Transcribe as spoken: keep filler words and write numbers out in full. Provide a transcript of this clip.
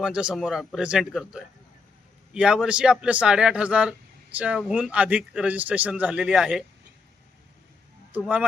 सर्वांच्या समोर प्रेझेंट करतोय. यावर्षी आपले साडेआठ हजारच्याहून अधिक रजिस्ट्रेशन झालेली आहे. तुम्हाला.